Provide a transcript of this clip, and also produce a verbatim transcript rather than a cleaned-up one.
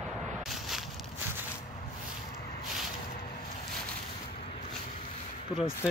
Burası.